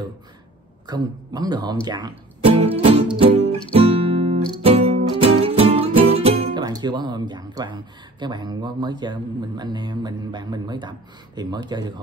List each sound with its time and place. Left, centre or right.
0.8 s speech: centre
3.2 s guitar: right
5.4 s speech: right